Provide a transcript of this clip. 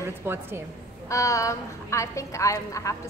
Favorite sports team? I think I have to